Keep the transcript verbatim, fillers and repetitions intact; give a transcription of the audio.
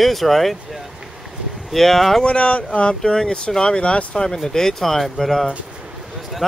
News, right? Yeah. Yeah, I went out um, during a tsunami last time in the daytime, but uh,